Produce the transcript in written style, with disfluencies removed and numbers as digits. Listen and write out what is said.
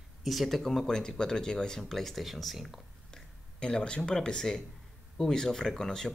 y 7,44 GB en PlayStation 5. En la versión para PC, Ubisoft reconoció.